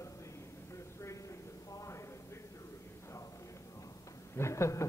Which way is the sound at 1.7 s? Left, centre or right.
Left.